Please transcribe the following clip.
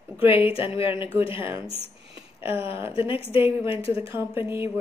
great and we are in good hands. The next day we went to the company.